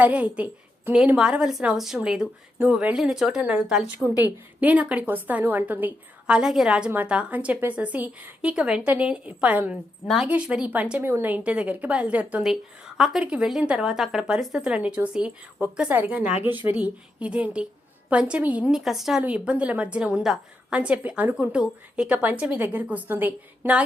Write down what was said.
సరే అయితే నేను మారవలసిన అవసరం లేదు, నువ్వు వెళ్ళిన చోట నన్ను తలుచుకుంటే నేను అక్కడికి వస్తాను అంటుంది. అలాగే రాజమాత అని చెప్పేసేసి ఇక వెంటనే నాగేశ్వరి పంచమి ఉన్న ఇంటి దగ్గరికి బయలుదేరుతుంది. అక్కడికి వెళ్ళిన తర్వాత అక్కడ పరిస్థితులన్నీ చూసి ఒక్కసారిగా నాగేశ్వరి ఇదేంటి పంచమి ఇన్ని కష్టాలు ఇబ్బందుల మధ్యన ఉందా అని చెప్పి అనుకుంటూ ఇక పంచమి దగ్గరకు వస్తుంది.